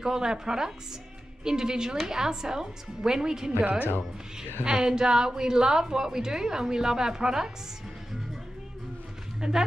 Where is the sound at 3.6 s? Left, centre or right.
Right.